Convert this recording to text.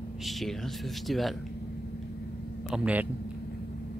Sjællands Festival om natten.